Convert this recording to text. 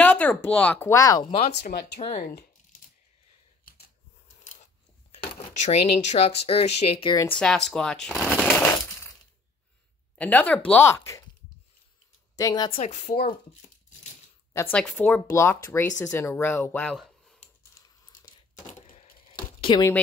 Another block. Wow, Monster Mutt turned. Training Trucks, Earthshaker, and Sasquatch. Another block. Dang, that's like four blocked races in a row. Wow. Can we make